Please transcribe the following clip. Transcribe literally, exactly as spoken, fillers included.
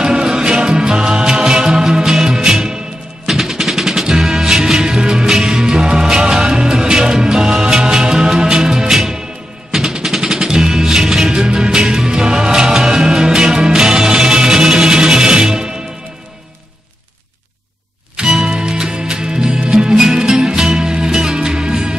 시들지 않으련만.